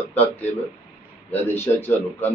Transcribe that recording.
सत्ताक केलं. या देशाच्या लोकांना.